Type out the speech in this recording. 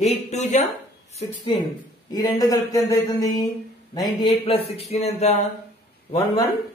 8 2 జా 16. ఈ రెండు కలిపితే ఎంత అవుతుంది? 98 ప్లస్ 16 ఎంత? 11.